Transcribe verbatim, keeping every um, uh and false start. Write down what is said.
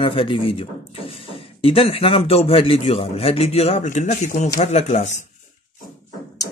في هاد les vidéos. إذا حنا غنبداو بهاد les durables. هاد les durables قلنا كيكونوا في هاد la classe.